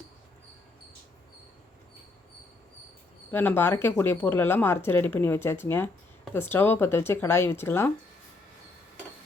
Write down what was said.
இப்போ நம்ம அரைக்கக்கூடிய பொருளெல்லாம் அரைச்சி ரெடி பண்ணி வச்சாச்சுங்க. இப்போ ஸ்டவ்வை பற்ற வச்சு கடாய் வச்சுக்கலாம்.